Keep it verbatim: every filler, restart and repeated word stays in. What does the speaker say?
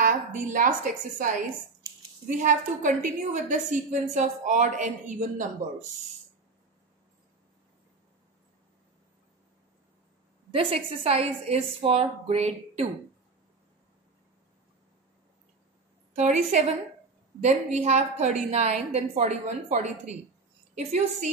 Have the last exercise. We have to continue with the sequence of odd and even numbers. This exercise is for grade two. thirty-seven, then we have thirty-nine, then forty-one, forty-three. If you see